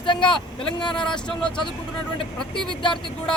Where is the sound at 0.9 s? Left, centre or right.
Centre.